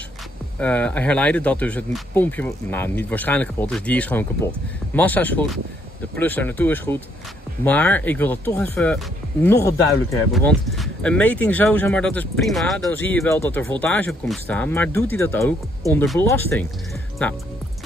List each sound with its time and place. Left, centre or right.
0.6 s speech: centre